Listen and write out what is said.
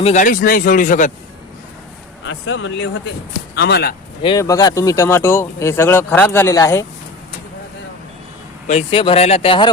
आम्ही गाडीच नाही सोडू शकत असं म्हणले होते आम्हाला. हे बघा तुम्ही, टमाटो हे सगळं खराब झालेलं आहे. पैसे भरायला तयार.